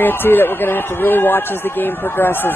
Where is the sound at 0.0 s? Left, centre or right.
Left.